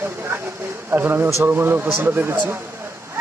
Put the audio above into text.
এখন আমি শোরুমের লোকেশনটা দিয়ে দিচ্ছি।